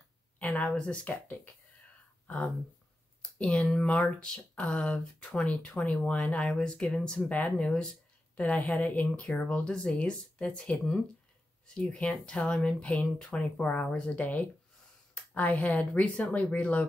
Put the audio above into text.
And I was a skeptic. In March of 2021, I was given some bad news that I had an incurable disease that's hidden, so you can't tell I'm in pain 24 hours a day. I had recently relocated.